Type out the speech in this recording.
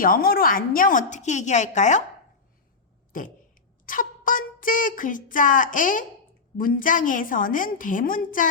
영어로 안녕 어떻게 얘기할까요? 네. 첫 번째 글자의 문장에서는 대문자.